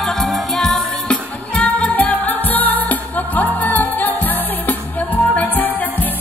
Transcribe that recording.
ก็ถูกยามมินคนดังคนเดิมเอาจนก็คนเมืองกันทั้งสิ้นอย่ามัวไปแจ้งกันกิน